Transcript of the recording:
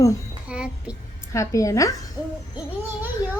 Happy. హ్యాపీయేనా? ఇది నేను.